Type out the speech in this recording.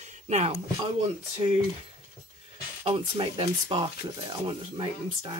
Now I want to make them sparkle a bit. I want to make them stand.